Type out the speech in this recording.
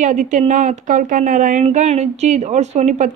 आदित्यनाथ, कालका नारायणगढ़, जींद और सोनीपत।